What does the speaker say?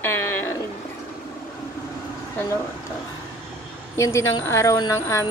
And ano to? Yun din ang araw ng aming